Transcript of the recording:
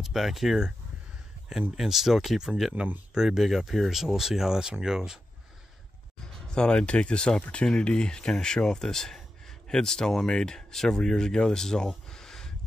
Back here and still keep from getting them very big up here. So we'll see how this one goes. Thought I'd take this opportunity to kind of show off this headstall I made several years ago. This is all